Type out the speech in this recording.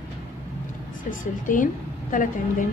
سلسلتين، 3 عمدان.